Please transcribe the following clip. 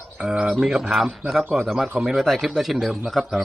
มีคำถามนะครับ ก็สามารถคอมเมนต์ไว้ใต้คลิปได้เช่นเดิมนะครับ